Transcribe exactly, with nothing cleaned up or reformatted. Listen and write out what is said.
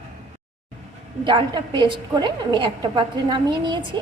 ডালটা পেস্ট করে আমি একটা পাত্রে নামিয়ে নিয়েছি।